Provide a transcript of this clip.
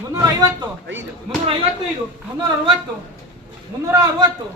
350, 355, 360, 360.